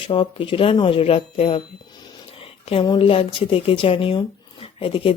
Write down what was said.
সব কিছুটা নজর রাখতে হবে। কেমন লাগছে দেখে জানিও। এদিকে।